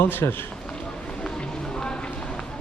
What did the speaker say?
Çarşı.